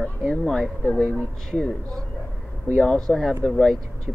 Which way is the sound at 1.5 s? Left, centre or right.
Centre.